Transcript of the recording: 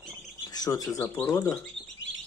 Що це за порода?